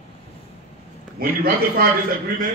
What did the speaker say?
When you ratify this agreement,